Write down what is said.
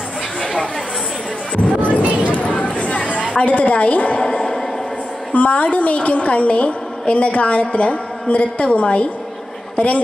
അടുത്തതായി മാടുമേയ്ക്കും കണ്ണേ എന്ന ഗാനത്തിന് നൃത്തവുമായി.